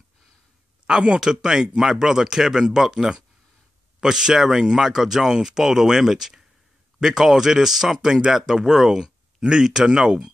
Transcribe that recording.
I want to thank my brother Kevin Buckner for sharing Michael Jones' photo image, because it is something that the world need to know.